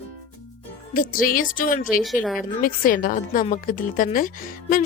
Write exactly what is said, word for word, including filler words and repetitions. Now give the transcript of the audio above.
ഇത് three is to one റേഷ്യോയിലാണ് mix ചെയ്യേണ്ടത്. അത് നമുക്കിതിൽ തന്നെ.